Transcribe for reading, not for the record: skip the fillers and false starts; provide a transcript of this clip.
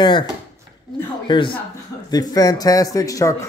There. No, here's the fantastic